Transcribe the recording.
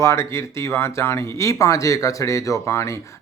વાડ કીર્તિ વાંચાણી, ઈ પાંજે કછડે જો પાણી.